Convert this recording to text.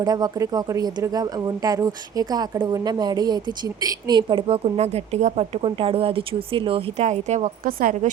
కూడా ఒకరికొకరు ఎదురుగా ఉంటారు. ఇక అక్కడ ఉన్న మ్యాడీ అయితే చిందిని పడిపోకుండా గట్టిగా పట్టుకుంటాడు. అది చూసి లోహిత అయితే ఒక్కసారిగా.